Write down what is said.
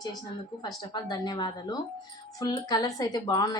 చేసినందుకు first of all ధన్యవాదాలు. Full colours అయితే బాగున్నాయి.